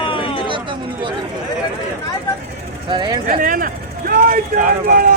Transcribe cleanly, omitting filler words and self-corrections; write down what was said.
Sir.